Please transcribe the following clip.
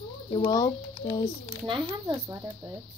Your world is. Can I have those leather boots?